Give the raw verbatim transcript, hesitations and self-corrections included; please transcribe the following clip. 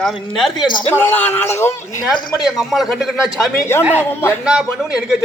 சாமி, இந்நேரத்துக்கு எங்க அம்மா என்னடா நாடகம்? இந்நேரத்துக்கு மட்டும் எங்க அம்மால கண்டுக்கிட்டா சாமி ஏன்டா உங்க அம்மா? என்ன பண்ணுன்னு எனக்கே.